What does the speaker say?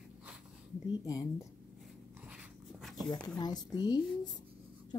The end. Do you recognize these?